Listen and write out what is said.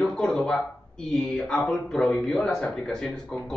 Cordova y Apple prohibió las aplicaciones con